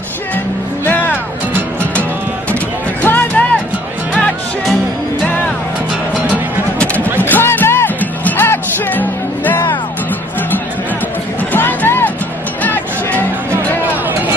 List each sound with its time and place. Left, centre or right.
0.8 s music: left
3.0 s music: left
6.8 s a sound: centre
7.2 s music: left
11.5 s vehicle: left
12.6 s music: left